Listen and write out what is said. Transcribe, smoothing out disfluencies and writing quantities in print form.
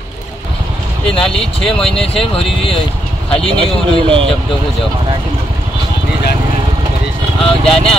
ये नाली 6 महीने से भरी हुई है, खाली नहीं हो रही। जब जब जाने।